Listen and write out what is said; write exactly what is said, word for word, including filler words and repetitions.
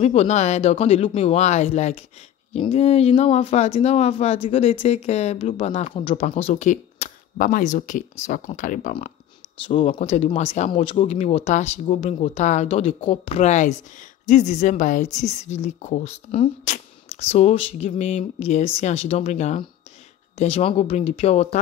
People now, eh, they come dey look me with one eye like, you know, you know one fat, you know one fat. You go dey take uh, Blue Band, I come drop and come say, okay, Bama is okay. So I can't carry Bama. So I come tell the woman, say, how much? Go give me water. She go bring water. I don't dey call price. This December, it is really cost. Hmm? So she give me, yes, yeah, and she don't bring her. Then she want go bring the pure water.